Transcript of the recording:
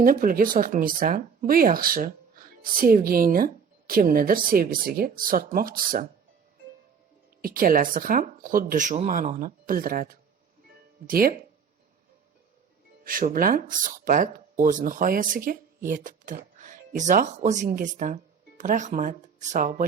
Pulga sotmaysan, bu yaxshi. Sevgingni kimnidir sevgisiga sotmoqchisan. Ikkalasi ham xuddi shu ma'noni bildiradi, deb shu bilan suhbat o'z nihoyasiga yetibdi. Izoh o'zingizdan. Rahmat, sog' bo'ling.